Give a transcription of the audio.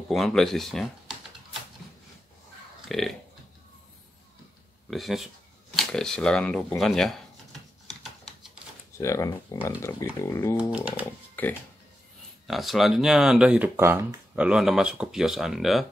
Hubungan flashdisknya. Oke. Flashdisk. Oke, silakan Anda hubungkan ya. Saya akan hubungkan terlebih dulu. Oke. Nah, selanjutnya Anda hidupkan, lalu Anda masuk ke BIOS Anda.